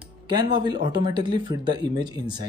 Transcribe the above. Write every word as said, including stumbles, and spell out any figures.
Canva will automatically fit the image inside.